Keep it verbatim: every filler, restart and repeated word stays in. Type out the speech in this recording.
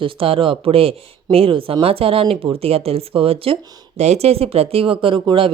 చూస్తారో అప్పుడే మీరు సమాచారాన్ని పూర్తిగా తెలుసుకోవచ్చు. దయచేసి ప్రతి ఒక్కరూ కూడా.